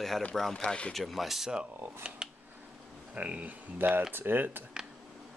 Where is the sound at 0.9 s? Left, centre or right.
Centre.